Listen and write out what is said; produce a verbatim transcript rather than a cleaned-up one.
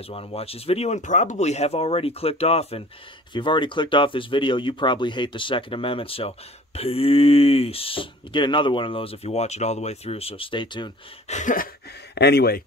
Want to watch this video and probably have already clicked off, and if you've already clicked off this video, you probably hate the Second Amendment, so peace. You get another one of those if you watch it all the way through, so stay tuned. Anyway.